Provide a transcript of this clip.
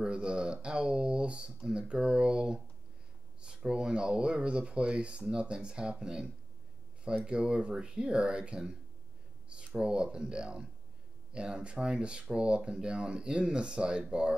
The owls and the girl scrolling all over the place, nothing's happening. If I go over here, I can scroll up and down. And I'm trying to scroll up and down in the sidebar.